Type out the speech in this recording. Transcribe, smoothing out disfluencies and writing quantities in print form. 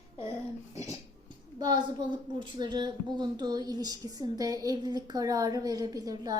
Bazı balık burçları bulunduğu ilişkisinde evlilik kararı verebilirler.